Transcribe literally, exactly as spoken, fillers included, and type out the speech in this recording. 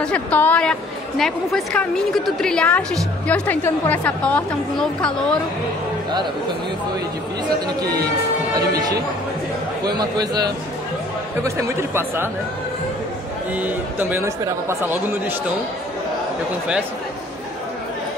Trajetória, né? Como foi esse caminho que tu trilhaste e hoje está entrando por essa porta, um novo calouro? Cara, o caminho foi difícil, eu tenho que admitir. Foi uma coisa... Eu gostei muito de passar, né? E também eu não esperava passar logo no listão, eu confesso.